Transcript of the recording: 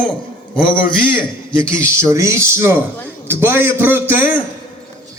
Голові, який щорічно дбає про те,